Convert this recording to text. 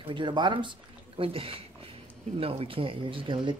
Can we do the bottoms? Can we do... No, we can't. You're just going to lick.